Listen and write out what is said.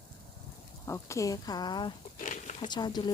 โอเคค่ะ ถ้าชอบอย่าลืม